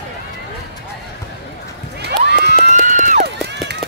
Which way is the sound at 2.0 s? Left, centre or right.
Right.